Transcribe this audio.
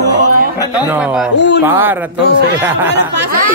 Ratón, no, pa, ratón, sí.